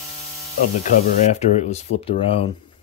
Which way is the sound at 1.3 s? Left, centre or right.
Left.